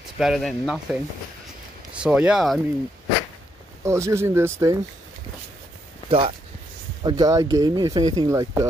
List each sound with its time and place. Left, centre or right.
0.2 s speech: centre
2.0 s speech: centre
3.8 s speech: centre
6.0 s speech: right